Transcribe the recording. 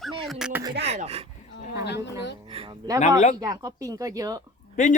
แม่งมไม่ได้หรอก น้ำลึกนะ แล้วก็ น้ำลึก อีกอย่างก็ปิงก็เยอะ ปิง